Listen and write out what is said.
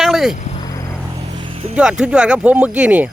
เลย สุดยอด สุดยอดครับผมเมื่อกี้นี่